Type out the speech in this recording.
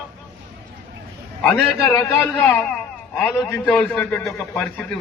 అనేక రకాలుగా ఆలోచించవలసినటువంటి ఒక పరిస్థితి.